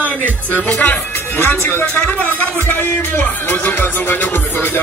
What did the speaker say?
Kati gwe Kaluba nga mutayimbwa. Muzungazunga nnyo ku mikolo gya.